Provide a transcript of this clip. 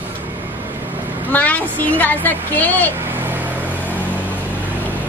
Mai singgah sekik.